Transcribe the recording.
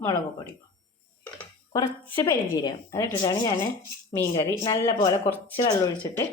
മുളക് പൊടി, കുറച്ച് പെരുംജീരകം. അതിട്ടിട്ടാണ് ഞാൻ മീൻകറി നല്ല പോലെ കുറച്ച് വെള്ളം ഒഴിച്ചിട്ട്.